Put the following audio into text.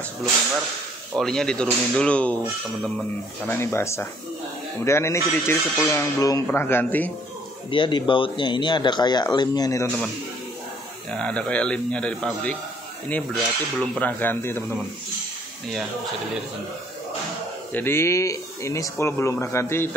Sebelum bongkar, olinya diturunin dulu teman-teman, karena ini basah. Kemudian ini ciri-ciri spool yang belum pernah ganti, dia di bautnya ini ada kayak lemnya nih teman-teman. Ya, ada kayak lemnya dari pabrik. Ini berarti belum pernah ganti teman-teman. Ini ya, bisa dilihat di sini. Jadi ini spool belum pernah ganti.